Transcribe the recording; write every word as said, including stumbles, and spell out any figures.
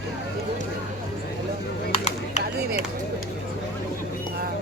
चालू आहे मॅच.